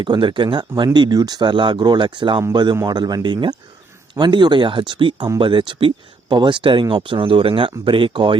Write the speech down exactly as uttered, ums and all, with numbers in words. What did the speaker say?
வந்திருக்குங்க. வண்டி டியூட்ஸ் ஃபேரில் அக்ரோலெக்ஸில் ஐம்பது மாடல் வண்டிங்க. வண்டியுடைய ஹெச்பி ஐம்பது HP, power steering option வந்து வருங்க. Break, oil.